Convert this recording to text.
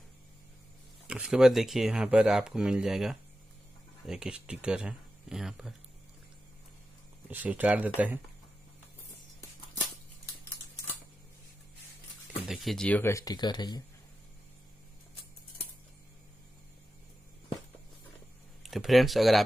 उसके बाद देखिए यहाँ पर आपको मिल जाएगा एक स्टिकर है, यहाँ पर इसे उतार देता है। तो देखिए जियो का स्टिकर है ये। तो फ्रेंड्स अगर आप।